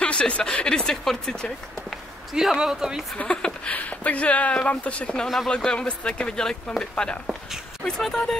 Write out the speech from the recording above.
Přišla, i když z těch porciček. Přidáme o to víc, no. Takže vám to všechno navlogujeme, abyste taky viděli, jak tam vypadá. Už jsme tady.